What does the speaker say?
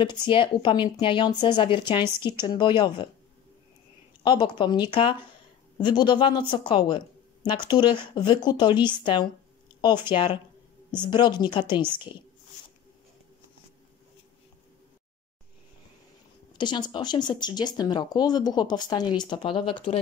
Inskrypcje upamiętniające zawierciański czyn bojowy. Obok pomnika wybudowano cokoły, na których wykuto listę ofiar zbrodni katyńskiej. W 1830 roku wybuchło powstanie listopadowe, które